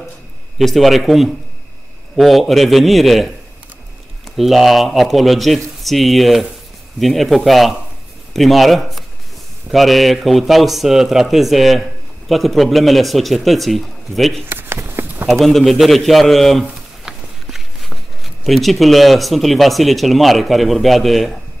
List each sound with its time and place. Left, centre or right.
0.6 s speech: centre
4.4 s speech: centre
14.5 s a sound: right
15.2 s a man's voice: centre